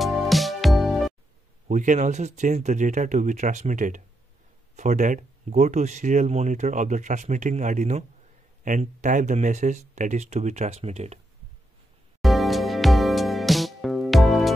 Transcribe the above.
We can also change the data to be transmitted. For that, go to serial monitor of the transmitting Arduino and type the message that is to be transmitted.